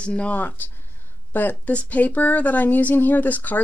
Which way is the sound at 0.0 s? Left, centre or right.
Centre.